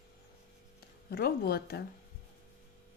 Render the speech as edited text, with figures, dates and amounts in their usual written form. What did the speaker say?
Робота.